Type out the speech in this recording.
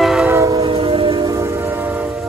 (no speech)